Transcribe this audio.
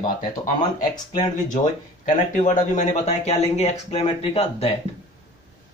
बात है। तो Aman exclaimed with joy, connective word अभी मैंने बताया क्या लेंगे एक्सक्लेमेटरी का, दैट.